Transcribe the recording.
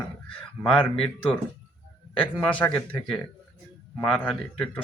মার মৃত্যুর এক মাস আগে থেকে মার খালি একটু একটু।